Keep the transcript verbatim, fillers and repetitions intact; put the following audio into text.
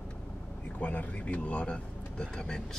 I quan arribi l'hora de Temença.